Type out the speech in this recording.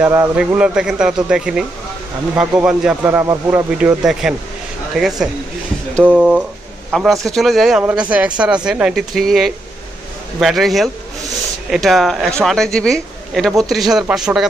যারা রেগুলার দেখেন তারা তো দেখেনি, আমি ভাগ্যবান যে আপনারা আমার পুরো ভিডিও দেখেন, ঠিক আছে। তো আমরা আজকে চলে যাই, আমাদের কাছে এক্সআর আছে 93 ব্যাটারি হেলথ, এটা 128 জিবি, এটা 32,500 টাকা।